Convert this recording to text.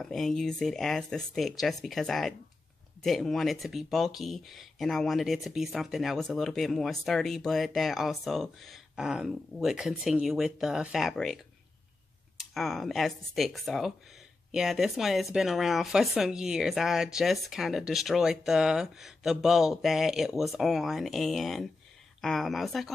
And use it as the stick, just because I didn't want it to be bulky and I wanted it to be something that was a little bit more sturdy, but that also would continue with the fabric as the stick. So yeah, this one has been around for some years. I just kind of destroyed the bowl that it was on, and I was like,